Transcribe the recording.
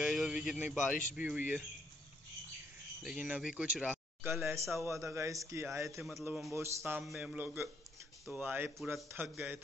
अभी कितनी बारिश भी हुई है, लेकिन अभी कुछ रहा। कल ऐसा हुआ था गाइस कि आए थे, मतलब हम बहुत शाम में हम लोग तो आए, पूरा थक गए थे।